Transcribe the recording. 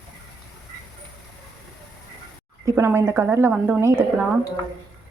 இப்போ நம்ம இந்த கலரில் வந்தோடனே எடுத்துக்கலாம்.